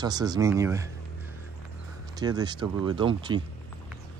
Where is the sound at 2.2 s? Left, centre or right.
Centre.